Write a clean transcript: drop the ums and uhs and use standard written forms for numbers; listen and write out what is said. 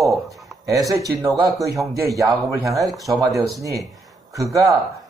에서의 진노가 그 형제 야곱을 향하여 점화되었으니 그가